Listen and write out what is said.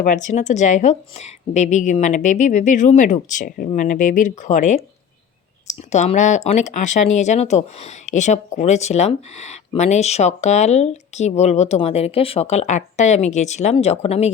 পারছি না। তো যাই হোক, বেবি মানে বেবি বেবি রুমে ঢুকছে, মানে বেবির ঘরে। তো আমরা অনেক আশা নিয়ে জানো তো এসব করেছিলাম। মানে সকাল কি বলবো তোমাদেরকে, সকাল 8টায় আমি গেছিলাম। যখন আমি